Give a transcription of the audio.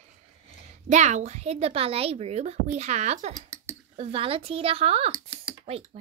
Now, in the ballet room, we have Valentina Hearts. Wait,